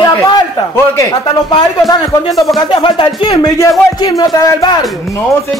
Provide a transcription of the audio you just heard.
Hacía falta. ¿Por qué? Hasta los pajaritos están escondiendo porque hacía falta el chisme y llegó el chisme otra vez al barrio. No, señor.